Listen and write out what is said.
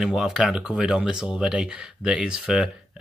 What I've kind of covered on this already, that is for